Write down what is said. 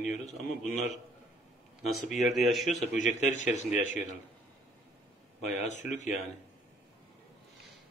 İniyoruz ama bunlar nasıl bir yerde yaşıyorsa böcekler içerisinde yaşıyor herhalde. Bayağı sülük yani.